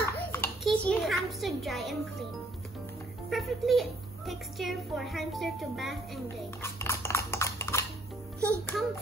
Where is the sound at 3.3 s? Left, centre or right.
Centre.